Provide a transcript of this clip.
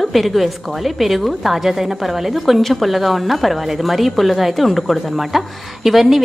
పెరుగు వేసుకోవాలి. పెరుగు తాజాదైనా పర్వాలేదు, కొంచెం పుల్లగా ఉన్నా పర్వాలేదు, మరీ పుల్లగా అయితే ఉండకూడదు అనమాట. ఇవన్నీ.